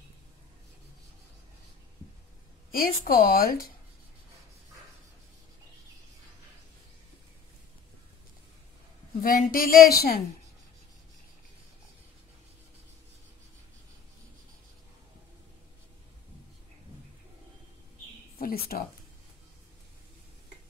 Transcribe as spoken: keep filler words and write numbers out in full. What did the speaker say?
is called ventilation. Full stop.